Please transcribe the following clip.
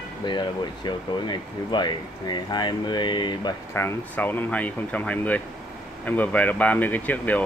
Bây giờ là buổi chiều tối ngày thứ Bảy, ngày 27 tháng 6 năm 2020. Em vừa về được 30 cái chiếc điều.